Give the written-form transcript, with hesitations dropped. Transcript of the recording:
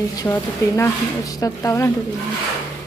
Cho tụi tí nào, tao tao nè tụi tí.